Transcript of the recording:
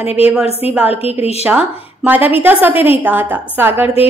અને 2 વર્ષની બાળકી ક્રિશા માતા પિતા સાથે રહેતા હતા. સાગર.